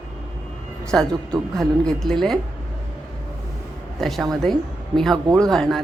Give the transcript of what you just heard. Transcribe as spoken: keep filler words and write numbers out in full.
साजूक तूप घालून घेतलेले आहे. त्याच्यामध्ये मी हा गूळ घालणार.